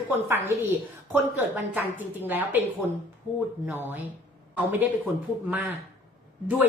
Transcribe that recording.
คนฟังให้ดี คนเกิดวันจันทร์จริง ๆ แล้วเป็นคนพูดน้อย เขาไม่ได้เป็นคนพูดมาก ด้วย